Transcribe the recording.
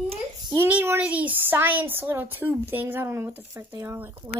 You need one of these science little tube things. I don't know what the frick they are, like what?